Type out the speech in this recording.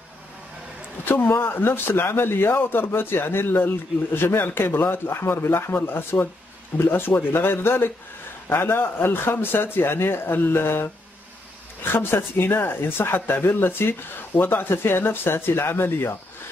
ثم نفس العملية وتربط يعني جميع الكيبلات، الأحمر بالأحمر، الأسود بالأسود، إلى غير ذلك، على الخمسة يعني خمسة إناء إن صح التعبير التي وضعت فيها نفس هذه العملية.